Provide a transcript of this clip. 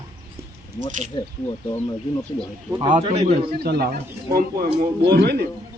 Motor છે, કૂવો તો અમે જૂનો પડ્યો. હા, તો બસ ચલાવે. પંપ બોર હોય ને.